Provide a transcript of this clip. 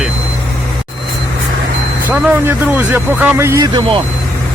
Шановні друзі, поки ми їдемо,